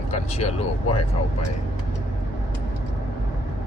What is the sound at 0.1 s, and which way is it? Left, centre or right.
Speech, centre.